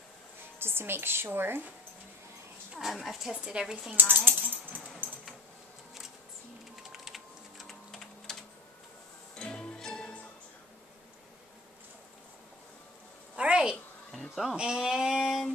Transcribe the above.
Just to make sure. I've tested everything on it. Let's see. All right. And it's on. And